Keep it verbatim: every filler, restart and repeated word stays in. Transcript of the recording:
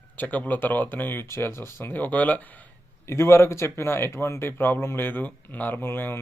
చెకప్ల తర్వాతనే యూజ్ చేయాల్సి వస్తుంది. ఒకవేళ ఇది వరకు చెప్పిన ఎటువంటి ప్రాబ్లం లేదు, నార్మల్గానే ఉంది.